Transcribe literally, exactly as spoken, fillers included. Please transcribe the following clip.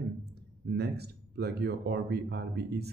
Next, plug your Orbi R B E.